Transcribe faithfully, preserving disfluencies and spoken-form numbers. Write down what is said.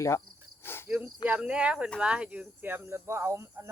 แล้ว ยืมเสียมแน่เพิ่นว่าให้ยืมเสียมแล้วบ่เอา